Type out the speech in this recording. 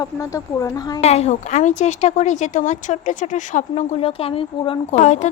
স্বপ্ন তো পূরণ হয়। যাই হোক, আমি চেষ্টা করি যে তোমার ছোট্ট ছোট স্বপ্নগুলোকে আমি পূরণ করব। হয়তো।